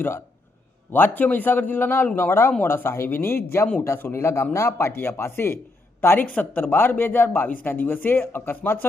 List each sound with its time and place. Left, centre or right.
0.9 s speech: left
6.1 s speech: centre